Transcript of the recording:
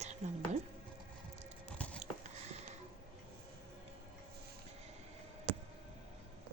Number.